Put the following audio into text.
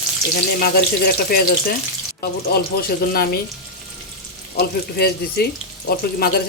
এখানে মাঝারি সাইজের একটা পেঁয়াজ আছে, অল্প, সেজন্য আমি অল্প একটু পেঁয়াজ দিছি, অল্প কি মাঝারি।